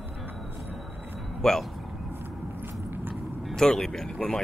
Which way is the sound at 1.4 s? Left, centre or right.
Centre.